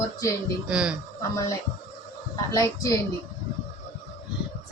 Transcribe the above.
Support చేయండి, మమ్మల్ని like చేయండి.